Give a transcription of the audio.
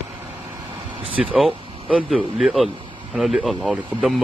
Site A L2 les L، حنا les L هاوليك قدام.